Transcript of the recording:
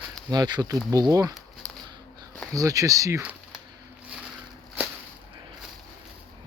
Знають, що тут було за часів.